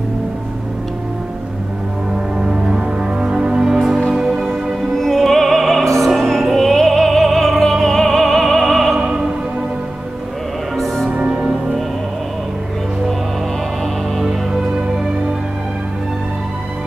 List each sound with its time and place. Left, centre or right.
2.3 s music: centre
4.9 s music: centre
6.5 s opera: centre
8.9 s music: centre
11.1 s music: centre